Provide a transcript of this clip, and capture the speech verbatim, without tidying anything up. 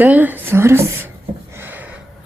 Зараз.